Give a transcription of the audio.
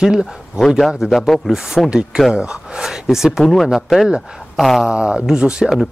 Regarde d'abord le fond des cœurs. Et c'est pour nous un appel à nous aussi à ne